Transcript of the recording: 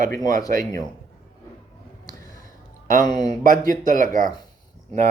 Sabi ko nga sa inyo, ang budget talaga na